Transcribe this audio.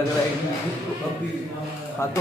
लग रहा है तो अभी। हाँ तो।